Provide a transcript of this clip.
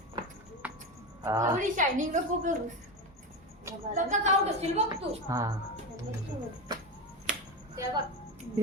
हा. एवढी शायनिंग नको करू, लगेच आउट होशील बघ तू. हा. ते बघ.